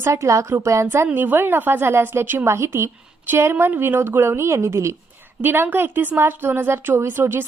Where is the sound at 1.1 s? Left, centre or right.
Right.